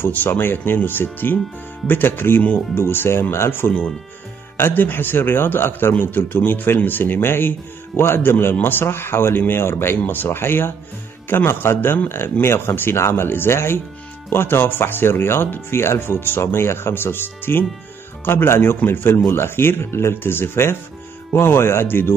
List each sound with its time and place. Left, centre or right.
0.0 s a man's voice: left
2.8 s a man's voice: left
15.4 s speech: left
15.8 s a man's voice: left
19.1 s a man's voice: left